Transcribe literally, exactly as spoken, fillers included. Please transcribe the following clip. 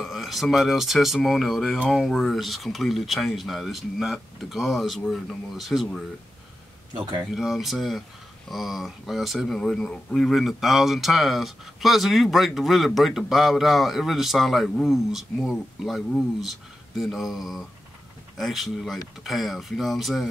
Uh, somebody else's testimony or their own words is completely changed now. It's not the God's word no more. It's His word. Okay. You know what I'm saying? Uh, like I said, it's been written, rewritten a thousand times. Plus, if you break the really break the Bible down, it really sounds like rules, more like rules than uh actually like the path. You know what I'm saying?